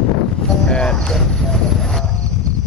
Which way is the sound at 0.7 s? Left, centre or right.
Left.